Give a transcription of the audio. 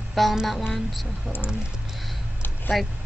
Fell on that one, so hold on. Like.